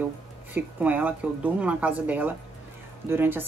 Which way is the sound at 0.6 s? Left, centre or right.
Centre.